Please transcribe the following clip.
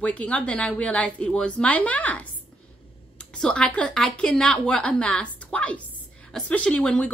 Breaking up. Then I realized it was my mask. So I cannot wear a mask twice, especially when we